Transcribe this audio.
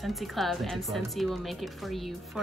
Scentsy Club, and Scentsy will make it for you for